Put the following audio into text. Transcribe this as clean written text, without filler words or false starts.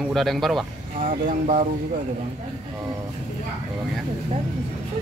Udah ada yang baru, Bang? Ada yang baru juga aja, Bang. Oh, Bang ya.